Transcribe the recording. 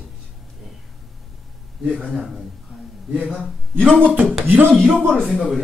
이해 가냐 안 가냐? 가요. 이해가? 이런 것도 이런 거를 생각을 해.